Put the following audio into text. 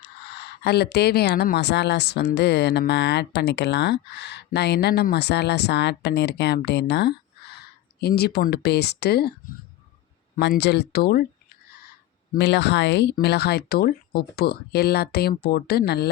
அதில் தேவையான மசாலாஸ் வந்து நம்ம ஆட் பண்ணிக்கலாம். நான் என்னென்ன மசாலாஸ் ஆட் பண்ணியிருக்கேன் அப்படின்னா, இஞ்சி பூண்டு பேஸ்ட்டு, மஞ்சள் தூள், மிளகாய்த்தூள், உப்பு எல்லாத்தையும் போட்டு நல்லா.